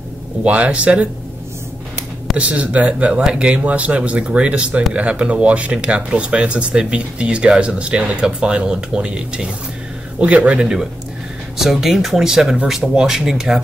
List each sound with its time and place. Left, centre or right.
0.4 s speech: right
2.3 s speech: right
11.5 s speech: centre